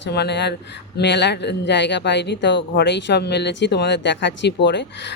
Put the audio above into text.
মানে আর মেলার জায়গা পাইনি, তো ঘরেই সব মেলেছি, তোমাদের দেখাচ্ছি পরে।